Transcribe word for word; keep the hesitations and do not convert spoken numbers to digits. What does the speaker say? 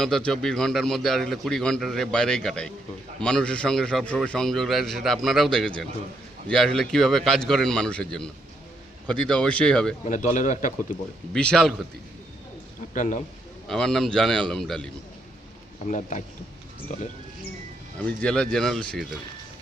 তো চব্বিশ ঘন্টার মধ্যে আসলে কুড়ি ঘন্টা সে বাইরেই কাটায়। মানুষের সঙ্গে সবসময় সংযোগ রাখে, সেটা আপনারাও দেখেছেন যে আসলে কিভাবে কাজ করেন মানুষের জন্য। ক্ষতি তো অবশ্যই হবে। মানে দলেরও একটা ক্ষতি পড়ে। বিশাল ক্ষতি। আপনার নাম? আমার নাম জানে আলম ডালিম। আপনার দায়িত্ব দলের? আমি জেলা জেনারেল সেক্রেটারি।